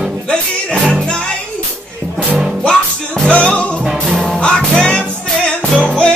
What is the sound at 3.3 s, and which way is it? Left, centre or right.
Music, left.